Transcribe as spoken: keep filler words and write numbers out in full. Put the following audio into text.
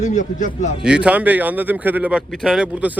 Yapacaklar. Yiğitan Bey, anladığım kadarıyla bak bir tane burada.